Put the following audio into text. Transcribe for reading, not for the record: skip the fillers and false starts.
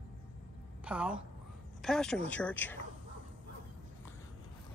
Powell, the pastor of the church.